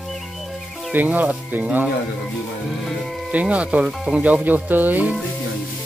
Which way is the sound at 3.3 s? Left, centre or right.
Right.